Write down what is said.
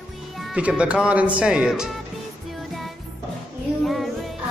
Pick up the card and say it. U.